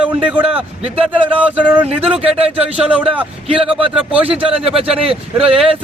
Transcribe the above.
ఉండి కూడా విద్యార్థులకు రావాల్సిన నిధులు కేటాయించే విషయంలో కూడా కీలక పాత్ర పోషించాలని చెప్పేసి అని ఈరోజు.